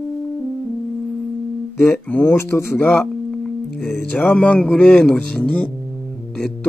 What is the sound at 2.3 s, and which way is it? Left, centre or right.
Speech, left.